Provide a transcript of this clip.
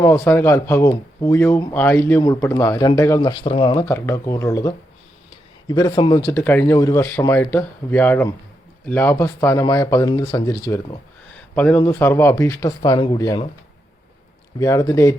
അവസാന കാൽഭാഗവും പൂയവും ആയില്യവും ഉൾപ്പെടുന്ന 2.25 നക്ഷത്രങ്ങളാണ് കർക്കിടകക്കൂറിലുള്ളത്. ഇവരെ സംബന്ധിച്ചിട്ട് കഴിഞ്ഞ ഒരു വർഷമായിട്ട് വ്യാഴം ലാഭസ്ഥാനമായ 11-ൽ സഞ്ചരിച്ചു വരുന്നു. 11 സർവ്വ അഭീഷ്ട സ്ഥാനം കൂടിയാണ്. വ്യാഴത്തിന്റെ.